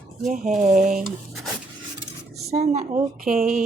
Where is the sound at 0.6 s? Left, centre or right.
Right.